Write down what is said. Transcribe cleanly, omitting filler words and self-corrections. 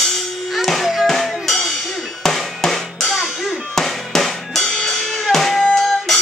(no speech)